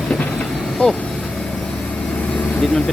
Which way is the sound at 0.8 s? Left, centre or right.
Centre.